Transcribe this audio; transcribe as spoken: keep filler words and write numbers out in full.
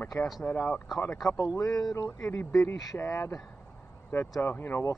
My cast net out, caught a couple little itty bitty shad that, uh, you know, we'll